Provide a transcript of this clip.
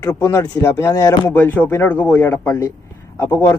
ട്രിപ്പൊന്നും അടിച്ചില്ല. അപ്പോൾ ഞാൻ നേരെ മൊബൈൽ ഷോപ്പിന്റെ അടുക്ക് പോയി, ഇടപ്പള്ളി. അപ്പോൾ കുറച്ച്